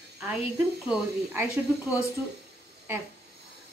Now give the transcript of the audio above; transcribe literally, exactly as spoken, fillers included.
I एकदम closely, I should be close to F.